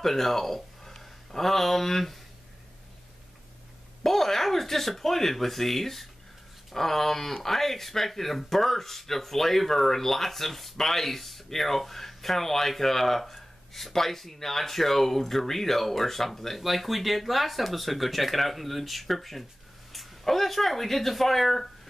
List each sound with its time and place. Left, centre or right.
0.0 s speech: centre
4.0 s speech: centre